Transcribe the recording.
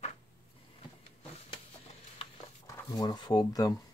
You want to fold them.